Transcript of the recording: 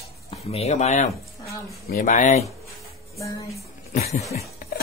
Mẹ có bay không? Không. Mẹ bay không? Bye.